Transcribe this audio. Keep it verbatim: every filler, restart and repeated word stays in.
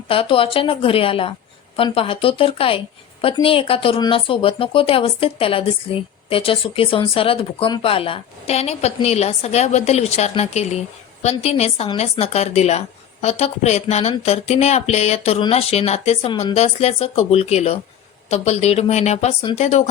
तो अचानक घरी आला. पण पाहतो तर काय, पत्नी एका तरुणासोबत नको त्या अवस्थेत त्याला दिसली. त्याच्या सुखी संसारात भूकंप आला. त्याने पत्नीला सगळ्याबद्दल विचारणा केली, पण तिने सांगण्यास नकार दिला. अथक प्रयत्नानंतर तिने आपल्या या तरुणाशी नातेसंबंध असल्याचं कबूल केलं. तब्बल दीड महिन्यापासून ते दोघां.